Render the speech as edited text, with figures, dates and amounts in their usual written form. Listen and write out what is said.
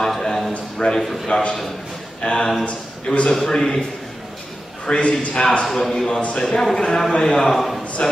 And ready for production. And it was a pretty crazy task when Elon said, yeah, we're going to have a